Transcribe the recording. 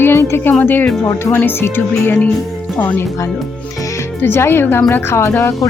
বিরিয়ানি থেকে আমাদের বর্ধমানের সিটু বিরিয়ানি অনেক ভালো। তো যাই হোক, আমরা খাওয়া দাওয়া করে।